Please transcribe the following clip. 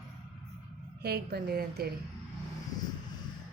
ಹೇಗೆ ಬಂದಿದೆ ಅಂತೇಳಿ.